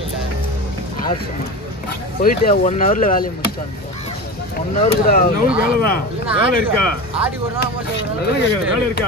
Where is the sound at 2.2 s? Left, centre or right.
Left.